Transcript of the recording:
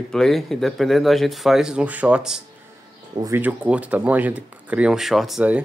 Gameplay e dependendo a gente faz um shorts, o vídeo curto, tá bom? A gente cria um shorts aí.